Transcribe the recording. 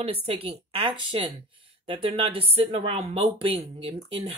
Is taking action, that they're not just sitting around moping and in